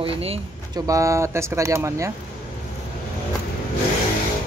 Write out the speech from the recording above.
Ini coba tes ketajamannya.